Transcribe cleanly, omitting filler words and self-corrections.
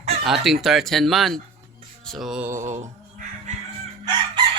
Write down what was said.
Ating 13th month. So,